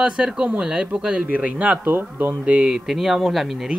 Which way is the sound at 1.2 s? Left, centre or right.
Right.